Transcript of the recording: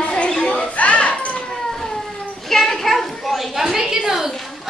I'm making a.